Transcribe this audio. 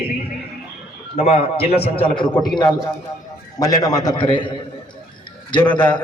ನಮ್ಮ ಜಿಲ್ಲಾ ಸಂಚಾಲಕರು ಕೊಟ್ಟಿಗಿನಾಲ್ ಮಲ್ಯಣ್ಣ ಮಾತಾಡ್ತಾರೆ. ಜೋರಾದ.